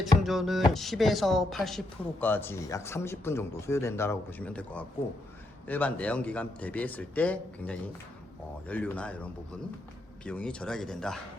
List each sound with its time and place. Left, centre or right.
0.0 s a man's voice: centre